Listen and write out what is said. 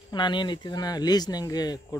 ನಾನೇನೈತಿ ಇದನ್ನು ಲೀಸ್ನಂಗೆ.